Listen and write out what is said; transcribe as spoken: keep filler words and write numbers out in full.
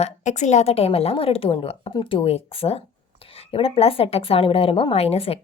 X ഇല്ലാത്ത term എല്ലാം ഒരിടത്ത് കൊണ്ടുപോകാം. അപ്പം ടു എക്സ്, ഇവിടെ പ്ലസ് എട്ട് എക്സ് ആണ്, ഇവിടെ വരുമ്പോൾ മൈനസ്.